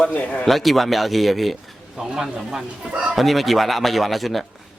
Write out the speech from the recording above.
แล้วกี่วันไปเอาทีอะพี่ 2 วัน 3 วัน วันนี้มากี่วันละเอามากี่วันแล้วชุดเนี่ย